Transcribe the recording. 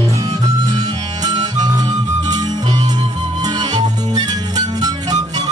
(no speech)